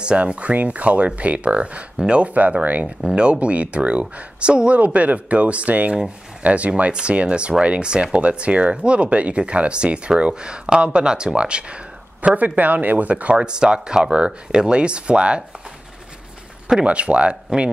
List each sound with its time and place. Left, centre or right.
0.0 s speech: right
12.4 s speech: right
13.4 s speech: centre
16.8 s speech: right